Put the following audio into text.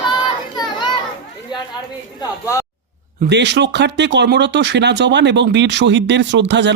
Indian army জিন্দাবাদ। দেশ রক্ষার্থে কর্মরত সেনা জওয়ান এবং বীর শহীদদের শ্রদ্ধা।